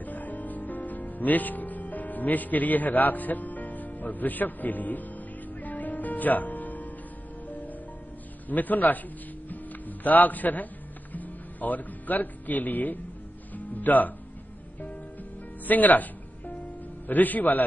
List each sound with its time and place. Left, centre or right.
0.0 s music: left
8.5 s a man's voice: left
9.5 s music: left
11.1 s speech: left
15.6 s music: left
17.1 s a man's voice: left